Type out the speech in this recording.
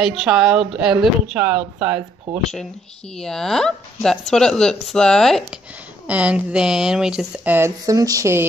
A little child size portion here. That's what it looks like. And then we just add some cheese.